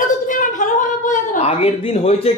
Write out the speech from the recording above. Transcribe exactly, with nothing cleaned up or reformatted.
তো তুমি আমার ভালোভাবে বোঝাতে পারো। আগের দিন হয়েছে।